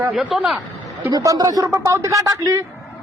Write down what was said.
येतो ना. तुम्ही 1500 रुपये पावती का टाकली?